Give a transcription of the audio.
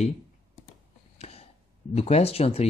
The question 3.